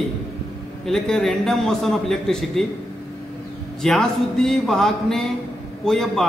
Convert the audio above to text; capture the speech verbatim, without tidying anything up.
એટલે કે random motion of electricity. જ્યાં સુધી વાહકને કોઈ.